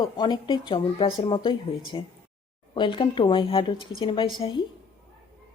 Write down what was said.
অনেকটাই চ্যবনপ্রাশের মতোই হয়েছে। Welcome to my Harroz kitchen by Shahi.